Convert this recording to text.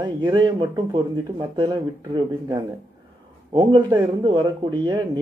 இறையை மட்டும் பொருந்திட்டு மற்றதெல்லாம் விட்டுரு அப்படிங்காங்க. உங்கள்கிட்ட இருந்து வரக்கூடிய.